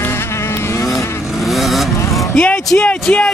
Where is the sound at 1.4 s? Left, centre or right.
Centre.